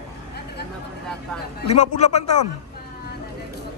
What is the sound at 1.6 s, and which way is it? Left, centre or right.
Speech, centre.